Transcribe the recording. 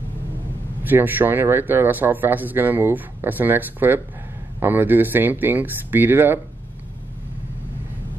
See, I'm showing it right there. That's how fast it's gonna move. That's the next clip. I'm gonna do the same thing, speed it up.